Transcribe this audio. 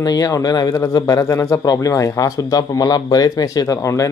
नाही आहे. ऑनलाईन आवेदन अर्ज बऱ्याच जणांचा प्रॉब्लेम आहे. हा सुद्धा मला बरेच मेसेज येतात ऑनलाईन.